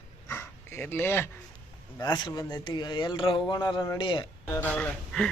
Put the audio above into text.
ಇರ್ಲಿ, ಬ್ಯಾಸ್ರ ಬಂದೈತಿ, ಎಲ್ರ ಹೋಗೋಣಾರ ನಡಿ.